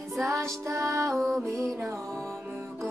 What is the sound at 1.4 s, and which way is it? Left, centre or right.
Music, right.